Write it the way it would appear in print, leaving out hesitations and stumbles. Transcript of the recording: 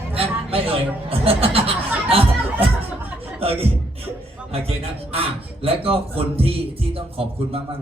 นะไม่เอ่ย โอเค โอเคนะ อ่ะ แล้วก็คนที่ต้องขอบคุณมากๆ